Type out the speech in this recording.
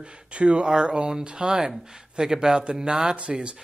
to our own time. Think about the Nazis.